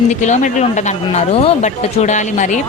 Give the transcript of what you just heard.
8 కిలోమీటర్లు ఉంటుంది అంటున్నారు, బట్ చూడాలి మరి.